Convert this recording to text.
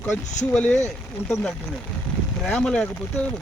కంచు వలె ఉంటుంది అంటున్నాడు. ప్రేమ లేకపోతే.